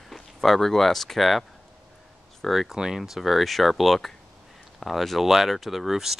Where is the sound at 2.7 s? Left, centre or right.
Centre.